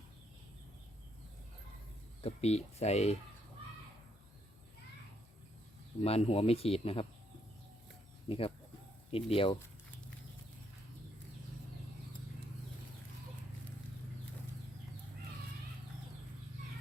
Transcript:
กะปิใส่ ประมาณหัวไม่ขีดนะครับ นี่ครับ นิดเดียว